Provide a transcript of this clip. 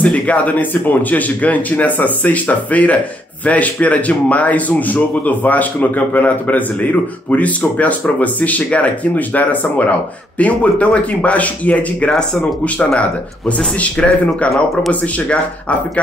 Ligado nesse Bom Dia Gigante, nessa sexta-feira, véspera de mais um jogo do Vasco no Campeonato Brasileiro. Por isso que eu peço para você chegar aqui e nos dar essa moral. Tem um botão aqui embaixo e é de graça, não custa nada. Você se inscreve no canal para você chegar a ficar